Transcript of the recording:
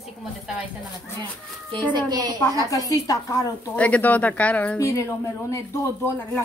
Así como te estaba diciendo la señora, que dice que pasa que sí está caro todo. Es que todo está caro, ¿verdad? Mire, los melones $2, la